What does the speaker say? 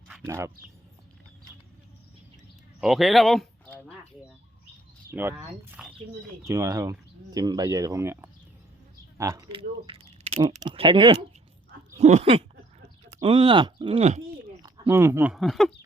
นะครับ โอเคครับผม อร่อยมากเลยอะ นวด หวานชิมดูสิ ชิมก่อนนะครับผมชิมใบใหญ่เลยผมเนี่ย ชิมดู แข็งเลย ที่เนี่ย อืม